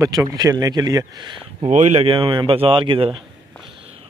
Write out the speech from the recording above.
बच्चों के खेलने के लिए, वो ही लगे हुए हैं बाज़ार की तरह।